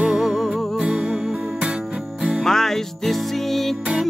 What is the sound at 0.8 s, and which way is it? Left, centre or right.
Music, centre.